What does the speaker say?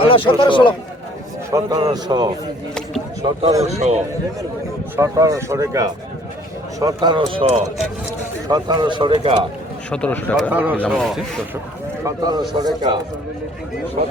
1700। 1700, 1700, 1700 টাকা, 1700, 1700 টাকা। 1700 টাকা নিলাম হচ্ছে দর্শক। 1700 টাকা।